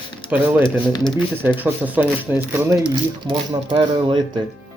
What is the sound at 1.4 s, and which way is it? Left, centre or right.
Speech, centre.